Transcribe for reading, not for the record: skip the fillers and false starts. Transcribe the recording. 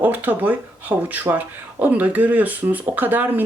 Orta boy havuç var. Onu da görüyorsunuz. O kadar.